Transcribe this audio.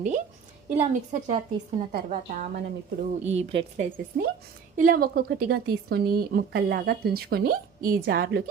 ఇలా mixer jar తీసుకున్న తర్వాత మనం ఇప్పుడు ఈ బ్రెడ్ స్లైసెస్ని ఇలా ఒక్కొక్కటిగా తీసుకొని ముక్కల్లాగా తుంచుకొని ఈ జార్లోకి.